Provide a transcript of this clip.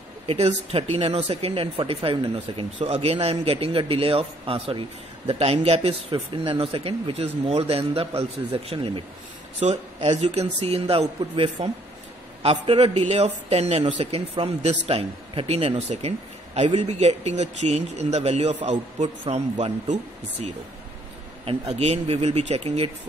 It is 30 nanosecond and 45 nanosecond. So again I am getting a delay of, the time gap is 15 nanosecond, which is more than the pulse rejection limit. So as you can see in the output waveform, after a delay of 10 nanosecond from this time, 30 nanosecond, I will be getting a change in the value of output from 1 to 0. And again we will be checking it.